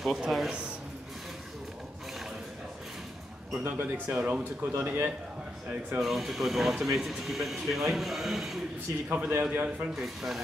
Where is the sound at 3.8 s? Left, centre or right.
Right.